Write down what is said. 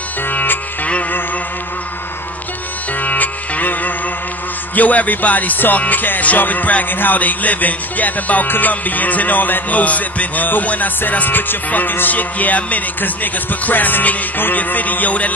Yo, everybody's talking cash, always bragging how they living, yapping about Colombians and all that mo sipping. But when I said I spit your fucking shit, yeah, I meant it, cause niggas procrastinate on your video that.